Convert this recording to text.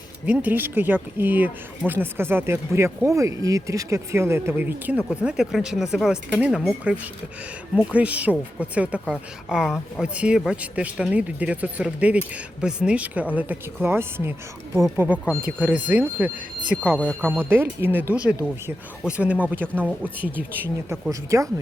Він трішки, як і, можна сказати, як буряковий, і трішки як фіолетовий відтінок. От знаєте, як раніше називалась тканина мокрий шовк. Оце отака. А оці, бачите, штани йдуть 949 без знижки, але такі класні, по бокам тільки резинки. Цікава, яка модель, і не дуже довгі. Ось вони, мабуть, як на оцій дівчині також вдягнуті.